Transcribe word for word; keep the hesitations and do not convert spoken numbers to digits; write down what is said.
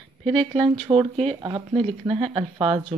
फिर एक लाइन छोड़ के आपने लिखना है अल्फाज।